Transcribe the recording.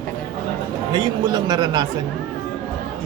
Ngayon mo lang naranasan.